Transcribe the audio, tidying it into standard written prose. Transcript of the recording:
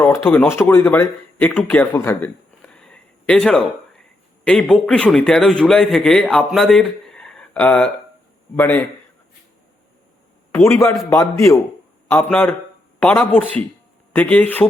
অর্থকে নষ্ট করে দিতে পারে, একটু কেয়ারফুল থাকবেন। এছাড়াও এই বক্রী শনি 13ই জুলাই থেকে আপনাদের মানে পরিবার বাদ দিয়েও আপনার পাড়াপড়শি থেকে।